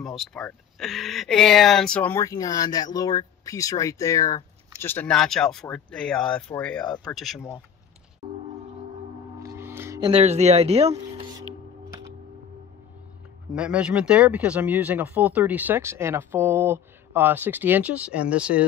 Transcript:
Most part. And so I'm working on that lower piece right there, just a notch out for a partition wall. And there's the idea. That measurement there, because I'm using a full 36 and a full 60 inches, and this is